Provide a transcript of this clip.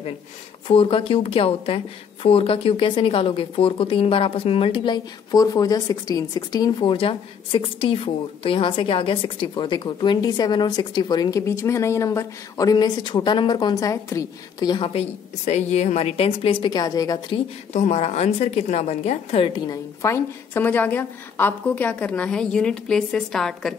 4 का क्यूब क्या होता है, 4 का क्यूब कैसे निकालोगे, 4 को 3 बार आपस में मल्टीप्लाई, 4 4 जा 16, 16 4 जा 64, तो यहाँ से क्या आ गया 64। देखो 27 और 64 इनके बीच में है ना ये नंबर, और इनमें से छोटा नंबर कौन सा है 3, तो यहाँ पे ये हमारी टेंस प्लेस पे क्या आ जाएगा 3, तो हमारा आंसर कितना बन गया 39। फाइन, समझ आ गया। आपको क्या करना है, यूनिट प्लेस से स्टार्ट करके।